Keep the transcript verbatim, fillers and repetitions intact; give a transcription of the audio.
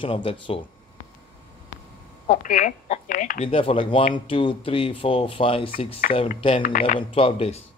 Of that soul. Okay, okay. Been there for like one, two, three, four, five, six, seven, ten, eleven, twelve days.